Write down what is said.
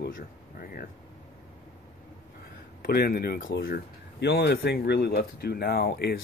Enclosure right here. Put it in the new enclosure. The only other thing really left to do now is